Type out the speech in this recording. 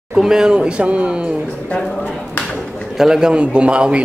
Kung merong isang talagang bumawi.